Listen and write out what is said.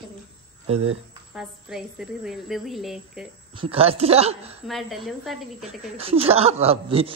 ഏത്? First prize റിലേക്ക്. കാര്യത്തിലാ? മെഡലും certificate ഒക്കെ കിട്ടി. യാ റബ്ബി.